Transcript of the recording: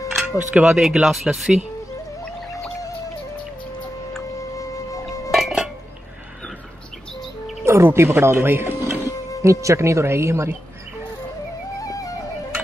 और उसके बाद एक गिलास लस्सी। रोटी पकड़ा दो भाई, नहीं चटनी तो रहेगी हमारी।